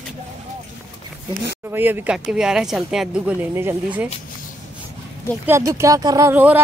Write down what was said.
तो भाई अभी काके भी आ रहा है, चलते हैं अद्दू को लेने जल्दी से। देखते हैं अद्दू क्या कर रहा है, रो रहा।